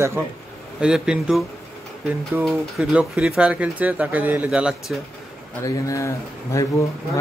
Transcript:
দেখো এই যে পিন্টু, পিন্টু লোক ফ্রি ফায়ার খেলছে, তাকে যে এলে জ্বালাচ্ছে। আর এখানে ভাইপো।